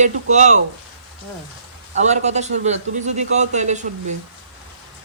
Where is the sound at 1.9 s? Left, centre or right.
Centre.